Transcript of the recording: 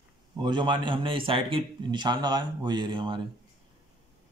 और जो हमने इस साइड के निशान लगाए वो ये रहे हमारे।